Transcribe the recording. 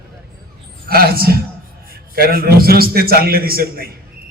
आज, कारण रोज रोज ते चांगले दिसत नाही.